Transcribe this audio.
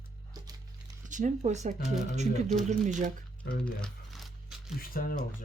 İçine mi koysak ki? Çünkü Ha, öyle yap. Durdurmayacak. Öyle yap. Üç tane olacak.